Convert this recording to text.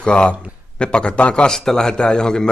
Me pakataan kassit ja lähdetään johonkin.